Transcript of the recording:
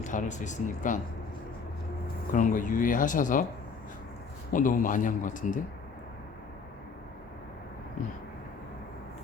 다를 수 있으니까 그런 거 유의하셔서. 너무 많이 한 것 같은데?